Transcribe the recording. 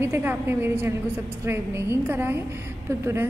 अभी तक आपने मेरे चैनल को सब्सक्राइब नहीं करा है तो तुरंत।